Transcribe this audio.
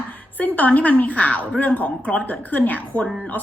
ซึ่งตอนที่มันมีข่าวเรื่องของคลอดเกิดขึ้นเนี่ย คนออส